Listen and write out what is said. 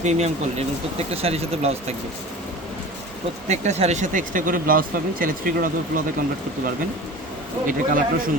Premium quality এবং প্রত্যেকটা শাড়ির সাথে ব্লাউজ থাকবে। প্রত্যেকটা শাড়ির সাথে এক্সট্রা করে ব্লাউজ পাবেন, চাইলে থ্রি কোয়ার্টার অথবা ফুল কনভার্ট করতে পারবেন। এটার কালারটাও সুন্দর।